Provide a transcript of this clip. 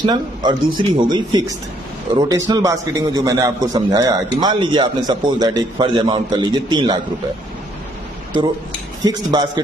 और दूसरी हो गई fixed. Rotational basketing में जो मैंने आपको समझाया कि मान लीजिए आपने सपोज that एक फर्ज अमाउंट कर लीजिए 3 लाख रुपए, तो फिक्स्ड बास्केट।